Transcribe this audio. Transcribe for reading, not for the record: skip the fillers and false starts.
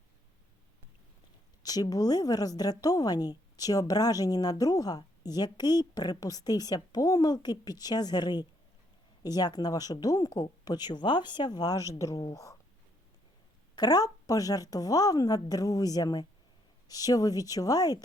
Чи були ви роздратовані чи ображені на друга, який припустився помилки під час гри? Як, на вашу думку, почувався ваш друг? Краб пожартував над друзями. Що ви відчуваєте?